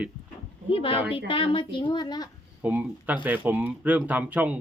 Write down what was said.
พี่บ่าวติดตามมากี่งวดแล้ว ผมตั้งแต่ผมเริ่มทำช่อง